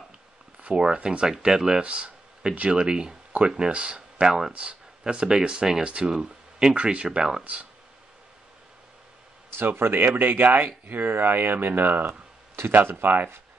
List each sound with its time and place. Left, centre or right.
0.6 s speech: right
1.8 s a sound: right
2.7 s speech: right
4.5 s speech: right
6.1 s a sound: centre
6.7 s speech: right
7.1 s speech: centre
9.6 s speech: right